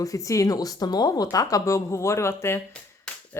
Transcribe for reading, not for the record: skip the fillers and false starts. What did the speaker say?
Офіційну установу, так, аби обговорювати.